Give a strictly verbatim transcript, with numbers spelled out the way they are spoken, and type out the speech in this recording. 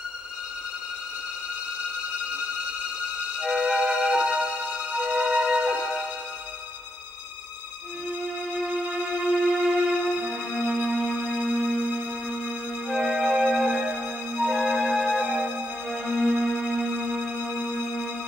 (no speech)